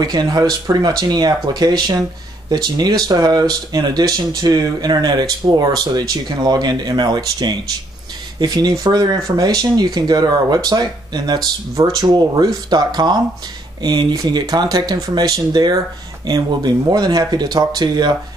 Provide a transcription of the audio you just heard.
We can host pretty much any application that you need us to host in addition to Internet Explorer so that you can log into MLXchange. If you need further information, you can go to our website, and that's virtualroof.com, and you can get contact information there, and we'll be more than happy to talk to you.